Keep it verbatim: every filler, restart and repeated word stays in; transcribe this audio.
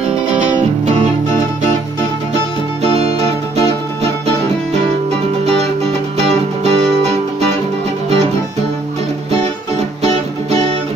(no speech)